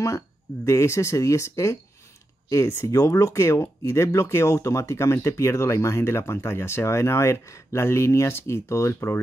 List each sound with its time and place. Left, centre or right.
0.7 s speech: left
2.9 s speech: left